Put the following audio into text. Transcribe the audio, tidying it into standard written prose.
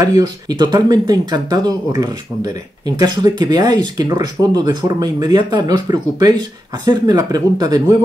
Y totalmente encantado os la responderé. En caso de que veáis que no respondo de forma inmediata, no os preocupéis, hacedme la pregunta de nuevo.